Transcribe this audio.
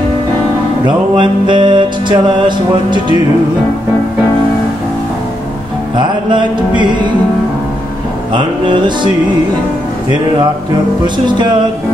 No one there to tell us what to do. I'd like to be under the sea in an octopus's garden.